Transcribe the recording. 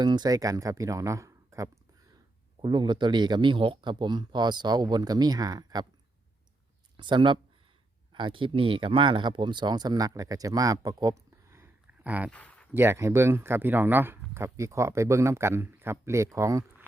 งใส่กันครับพี่น้องเนาะครับ คุณลุงลอตเตอรี่ก็มี6ครับผมพอสออุบลก็มี5ครับ สำหรับ คลิปนี้ก็มาแล้วครับผมสองสำนักแล้วก็จะมาประกบ แยกให้เบิ้งครับพี่น้องเนาะครับวิเคราะห์ไปเบิ้งน้ำกันครับเลขของ